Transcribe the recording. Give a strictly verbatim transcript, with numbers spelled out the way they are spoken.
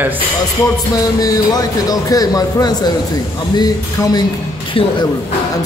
Uh, sportsman me like it, okay, my friends, everything. And me coming, kill everyone. I'm